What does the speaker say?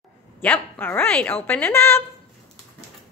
Yep, all right, open it up.